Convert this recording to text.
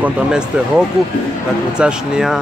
קונטרה מסטר הוקו, והקבוצה השנייה.